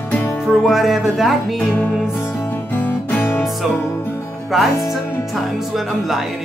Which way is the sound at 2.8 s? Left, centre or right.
Left.